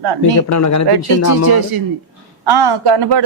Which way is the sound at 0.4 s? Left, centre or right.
Left.